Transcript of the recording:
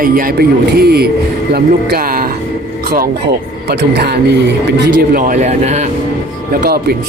ย้ายไปอยู่ที่ลำลูกกาคลอง6ปทุมธานีเป็นที่เรียบร้อยแล้วนะฮะ แล้วก็เปลี่ยน